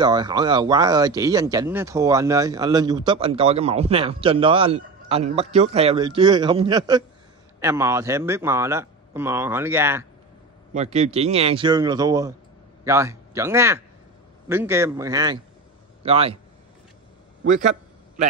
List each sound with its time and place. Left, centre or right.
0.0 s speech: centre
10.7 s a man's voice: centre
17.4 s a man's voice: right